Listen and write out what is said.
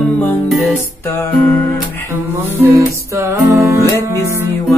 Among the stars, Among the stars. Let me see.